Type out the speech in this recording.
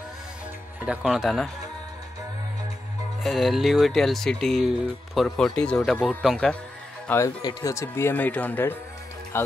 ଏଇଟା କ'ଣ ତା ନା ଲିୱିଟ୍ LCT 440, ଯେଉଁଟା ବହୁତ ଟଙ୍କା। ଆଉ ଏଠି ଅଛି BM 800। ଆଉ।